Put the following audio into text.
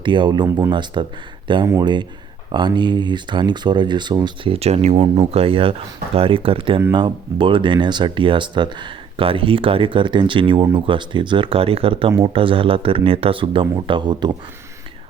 अवलंबून असतात. त्यामुळे आणि ही स्थानिक स्वराज्य संस्थेच्या निवडणुका या कार्यकर्त्यांना बळ देण्यासाठी असतात. ही कार्यकर्त्यांची निवडणूक असते. जर कार्यकर्ता मोठा झाला तर नेतासुद्धा मोठा होतो.